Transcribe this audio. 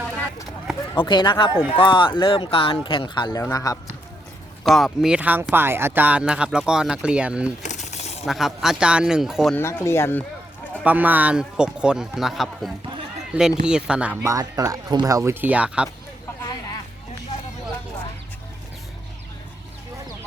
โอเคนะครับผมก็เริ่มการแข่งขันแล้วนะครับ ก็มีทางฝ่ายอาจารย์นะครับ แล้วก็นักเรียน นะครับ อาจารย์1คนนักเรียน ประมาณ 6 คนนะครับผม เล่นที่สนามบาสกระทุ่มแพ้ววิทยาครับ